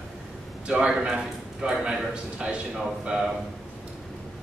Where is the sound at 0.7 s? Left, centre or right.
Centre.